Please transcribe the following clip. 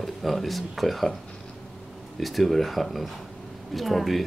It's quite hard. It's still very hard, no? It's probably.